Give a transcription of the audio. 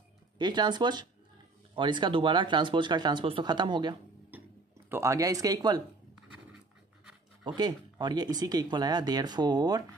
A transpose, और इसका दोबारा ट्रांसपोज का ट्रांसपोज तो खत्म हो गया, तो आ गया इसके इक्वल। ओके, और ये इसी के इक्वल आया, देयरफॉर।